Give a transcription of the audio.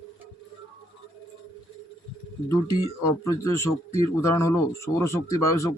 দুটি অপ্রচলিত শক্তির উদাহরণ হলো সৌরশক্তি, বায়ুশক্তি।